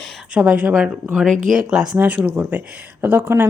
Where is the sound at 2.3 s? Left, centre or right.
Right.